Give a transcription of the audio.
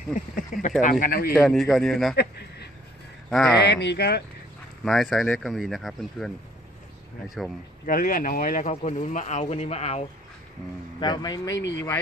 แค่นี้ ทำกันเอาเอง แค่นี้ก็นี่นะ แค่นี้ก็ ไม้ไซส์เล็กก็มีนะครับเพื่อนๆให้ชม ก็เลื่อนน้อยแล้วครับคนนู้นมาเอาคนนี้มาเอา แต่ไม่มีไว้